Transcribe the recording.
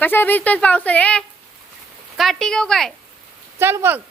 कशाला भिजतोय पावसात? ए, काठी घेऊ काय? चल बघ.